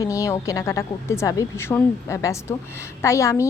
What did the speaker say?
নিয়ে ও কেনাকাটা করতে যাবে, ভীষণ ব্যস্ত। তাই আমি।